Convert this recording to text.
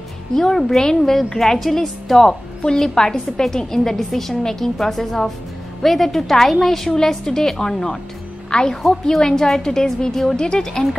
Your brain will gradually stop fully participating in the decision-making process of whether to tie my shoelace today or not. I hope you enjoyed today's video. Did it encourage